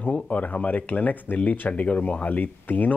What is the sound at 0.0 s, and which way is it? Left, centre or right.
Speech, left.